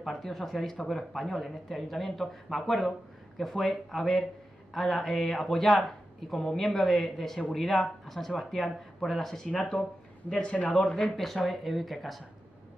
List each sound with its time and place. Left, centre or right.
0.0 s speech: centre; by 10.7 s left
11.0 s speech: centre